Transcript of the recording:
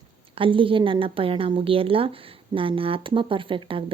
ಅಲ್ಲಿಗೆ ನನ್ನ ಪಯಣ ಮುಗಿಯಲ್ಲ, ನನ್ನ ಆತ್ಮ ಪರ್ಫೆಕ್ಟ್ ಆಗಬೇಕು.